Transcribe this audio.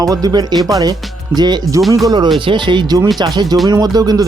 নবদ্বীপের এপারে যে জমিগুলো রয়েছে সেই জমি, চাষের জমির মধ্যেও কিন্তু।